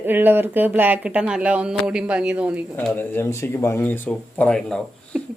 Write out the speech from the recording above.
ഉള്ളവർക്ക് ബ്ലാക്ക് ഇട്ടാൽ നല്ല ഒന്നുകൂടിയും ഭംഗി തോന്നിക്കും. അതെ, ജംഷിക്ക് ഭംഗി സൂപ്പറായിട്ടുണ്ടാവും.